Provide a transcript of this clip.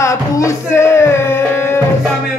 Αγαπούσες. Για